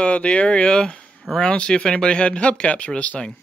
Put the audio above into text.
The area around, see if anybody had hubcaps for this thing.